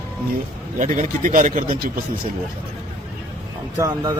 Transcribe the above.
आणि या ठिकाणी किती कार्यकर्त्यांची उपस्थिती असेल? आमचा अंदाज.